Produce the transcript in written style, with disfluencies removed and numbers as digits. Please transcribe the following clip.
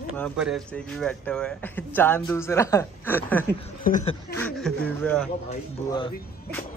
वहाँ पर एफसी भी बैठा हुआ है, चांद दूसरा, दिव्या बुआ।